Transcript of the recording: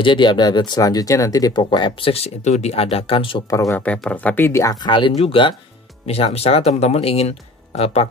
Jadi update selanjutnya nanti di Poco F6 itu diadakan super wallpaper, tapi diakalin juga. Misalkan teman-teman ingin pakai